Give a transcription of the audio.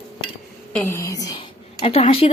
এই যে একটা হাসি।